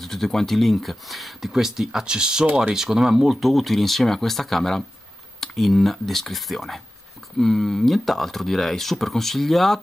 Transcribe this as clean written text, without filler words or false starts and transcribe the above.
Tutti quanti i link di questi accessori secondo me molto utili insieme a questa camera in descrizione. Nient'altro direi, super consigliato.